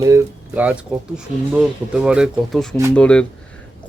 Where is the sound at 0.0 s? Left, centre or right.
Centre.